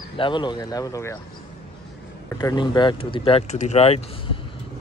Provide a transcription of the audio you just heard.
Level हो गया, level हो गया। Turning back to the right.